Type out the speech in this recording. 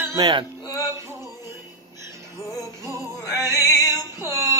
Man. Purple rain.